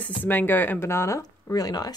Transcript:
This is mango and banana, really nice.